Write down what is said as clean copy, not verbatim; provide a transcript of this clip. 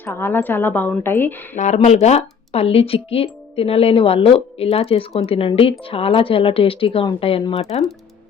చాలా చాలా బాగుంటాయి. నార్మల్గా పల్లీ చిక్కీ తినలేని వాళ్ళు ఇలా చేసుకొని తినండి, చాలా చాలా టేస్టీగా ఉంటాయి అన్నమాట.